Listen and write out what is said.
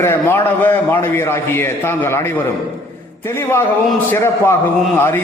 மாணவ மாணவியராகிய தாங்கள் அனைவரும் தெளிவாகவும் சிறப்பாகவும்.